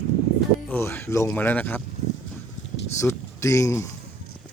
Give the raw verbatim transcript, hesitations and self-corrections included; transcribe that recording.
โอ้ยลงมาแล้วนะครับ สุดติง